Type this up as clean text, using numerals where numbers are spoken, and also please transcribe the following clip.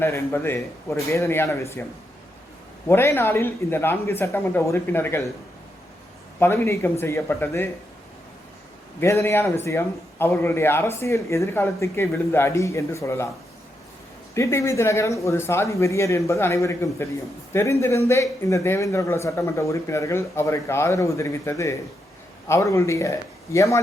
என்பது ஒரு வேதனையான விஷயம். ஒரே நாளில் இந்த 4 சட்டமன்ற உறுப்பினர்கள் பதவி நீக்கம் செய்யப்பட்டது வேதனையான விஷயம். அவர்களுடைய அரசியல் எதிர்காலத்துக்கே விழுந்த அடி என்று சொல்லலாம். டிடிவி தினகரன் ஒரு சாதி வெறியர் என்பது அனைவருக்கும் தெரியும். தெரிந்திருந்தே இந்த தேவேந்திரகுல சட்டமன்ற உறுப்பினர்கள் அவருக்கு ஆதரவு தெரிவித்தது அவர்களுடைய ஏமாளி.